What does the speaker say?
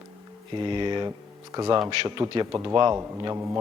І сказав їм, що тут є підвал, в ньому